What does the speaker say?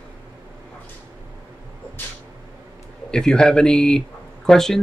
If you have any questions,